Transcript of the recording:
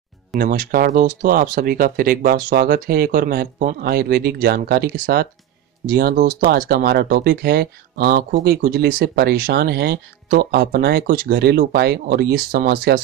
नमस्कार दोस्तों, आप सभी का फिर एक बार स्वागत है एक और महत्वपूर्ण आयुर्वेदिक जानकारी के साथ। जी हाँ दोस्तों, आज का हमारा टॉपिक है आंखों की खुजली से परेशान हैं तो अपनाएं कुछ घरेलू उपाय और इस समस्या।